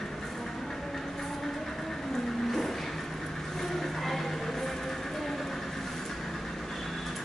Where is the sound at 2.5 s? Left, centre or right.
Centre.